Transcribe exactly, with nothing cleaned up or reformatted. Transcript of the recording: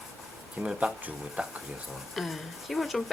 힘을 빡 주고 딱 그려서. 네, 힘을 좀.